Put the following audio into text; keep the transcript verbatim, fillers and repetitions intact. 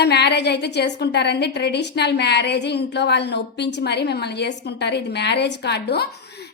Marriage అయితే చేసుకుంటారండి. Traditional marriage, ఇంట్లో వాళ్ళని ఒప్పించి మరీ మిమ్మల్ని చేసుకుంటారు. ఇది మ్యారేజ్ కార్డు.